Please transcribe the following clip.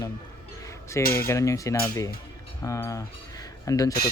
Kasi ganun yung sinabi eh. Andun sa